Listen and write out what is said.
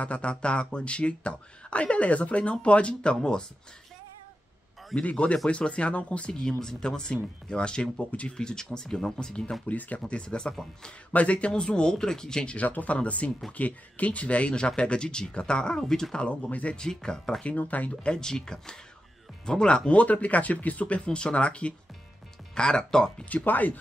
tá, quantia e tal. Aí beleza, eu falei, não pode então, moça. Me ligou depois e falou assim, ah, não conseguimos. Então, assim, eu achei um pouco difícil de conseguir. Eu não consegui, então por isso que aconteceu dessa forma. Mas aí temos um outro aqui. Gente, já tô falando assim porque quem tiver indo já pega de dica, tá? Ah, o vídeo tá longo, mas é dica. Pra quem não tá indo, é dica. Vamos lá, um outro aplicativo que super funciona lá que, cara, top. Tipo, ai,